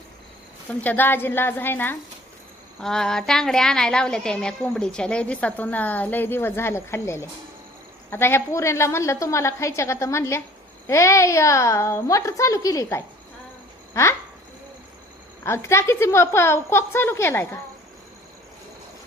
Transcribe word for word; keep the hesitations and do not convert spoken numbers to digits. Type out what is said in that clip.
तुमच्या दाजींला आज आहे ना अं, टांगड्या आणायला लावल्या त्या म्या कोंबडीच्या. लय दिवसातून अं, लय दिवस झालं खाल्लेले. आता ह्या पोरींना म्हणलं तुम्हाला खायच्या का, तर म्हणल्या ए मोटर चालू केली काय? हा, अं, टाकीची म- प- कॉक चालू केलाय का?